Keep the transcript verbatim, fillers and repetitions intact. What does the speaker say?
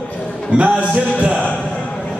ما زلت.